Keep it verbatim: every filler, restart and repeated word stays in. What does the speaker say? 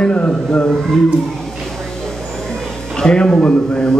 The new Campbell in the family.